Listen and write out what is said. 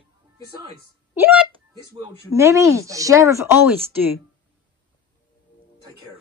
Besides, You know what? This world should Maybe sheriff always do. Take care.